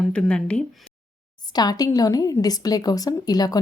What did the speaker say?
ఉంటుందండి. స్టార్టింగ్లోనే డిస్ప్లే కోసం ఇలా కొన్ని.